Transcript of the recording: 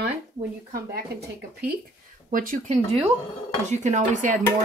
When you come back and take a peek, what you can do is you can always add more.